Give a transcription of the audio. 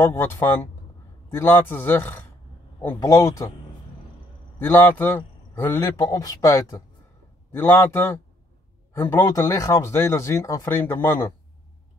Ook wat van. Die laten zich ontbloten. Die laten hun lippen opspuiten. Die laten hun blote lichaamsdelen zien aan vreemde mannen.